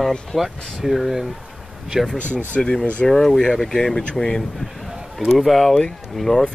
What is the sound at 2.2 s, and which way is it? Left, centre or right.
Speech, right.